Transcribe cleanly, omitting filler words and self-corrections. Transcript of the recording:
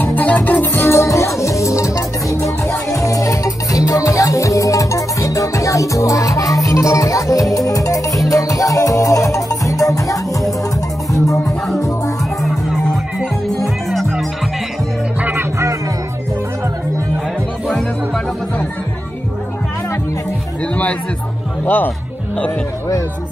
This is my sister. Oh, okay. Where is